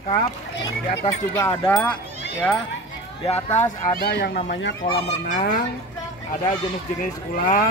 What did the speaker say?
Di atas juga ada ya. Di atas ada yang namanya kolam renang, ada jenis-jenis ular.